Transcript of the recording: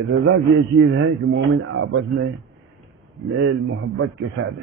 रज़ा की ये चीज़ है कि मोमिन आपस में मेल मोहब्बत के साथ।